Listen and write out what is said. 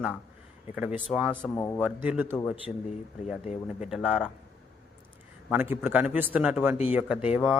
ఇక్కడ విశ్వాసము వర్ధిల్లుతూ వచ్చింది. ప్రియ దేవుని బిడ్డలారా, మనకిప్పుడు కనిపిస్తున్నటువంటి ఈ యొక్క.